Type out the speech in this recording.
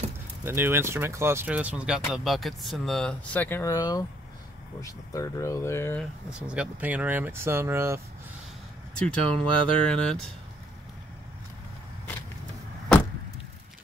The new instrument cluster. This one's got the buckets in the second row. Of course, the third row there. This one's got the panoramic sunroof, two-tone leather in it.